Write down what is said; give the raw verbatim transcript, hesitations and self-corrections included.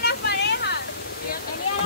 Las parejas.